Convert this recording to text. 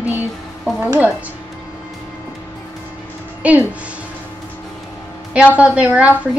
Be overlooked. Oof. They all thought they were out for good.